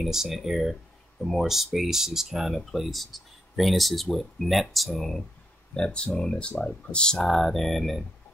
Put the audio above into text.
Venus in air, the more spacious kind of places. Venus is with Neptune. Neptune is like Poseidon and